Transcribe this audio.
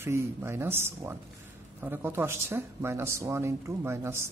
3 minus 1। তাহলে কত আসছে? Minus 1 into minus.